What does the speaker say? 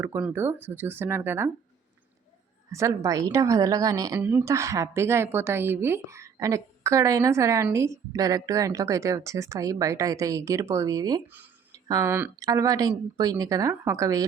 కోరుకుంటూ. సో చూస్తున్నారు కదా, అసలు బయట వదలగానే ఎంత హ్యాపీగా అయిపోతాయి ఇవి. అండ్ ఎక్కడైనా సరే అండి డైరెక్ట్గా ఇంట్లోకి అయితే వచ్చేస్తాయి, బయట అయితే ఎగిరిపోవు ఇవి. అలవాటైపోయింది కదా. ఒకవేళ.